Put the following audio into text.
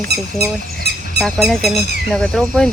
છે, જોવો પાકલ કે નહીં, નકર રોપ હોય ને.